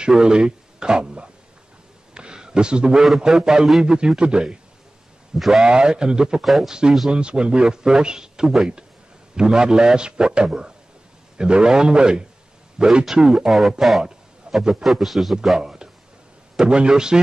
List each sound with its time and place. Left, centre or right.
0.0 s speech: right
2.1 s a sound: right
3.3 s a man's voice: centre
5.6 s a man's voice: right
6.4 s speech: centre
6.7 s a man's voice: centre
13.7 s speech: centre
14.5 s a sound: right
14.8 s speech: centre
15.6 s a sound: centre
16.5 s a man's voice: right